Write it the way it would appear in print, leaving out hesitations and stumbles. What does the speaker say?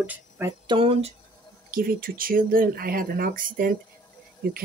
But don't give it to children. I had an accident. You